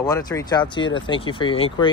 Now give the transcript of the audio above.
I wanted to reach out to you to thank you for your inquiry.